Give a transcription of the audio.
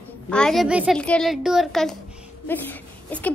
आज है बेसन के लड्डू और कल इसके।